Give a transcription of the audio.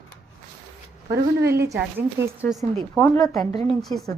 పరుగున వెళ్ళి ఛార్జింగ్ తీసి చూసింది. ఫోన్లో తండ్రి నుంచి.